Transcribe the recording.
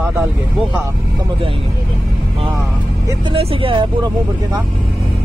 डाल के वो खा, समझ आएंगे। हाँ इतने से क्या है, पूरा मुंह भर के खा।